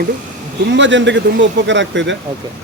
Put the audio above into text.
ತುಂಬ ಜನರಿಗೆ ತುಂಬ ಉಪಕಾರ ಆಗ್ತಾ ಇದೆ. ಓಕೆ.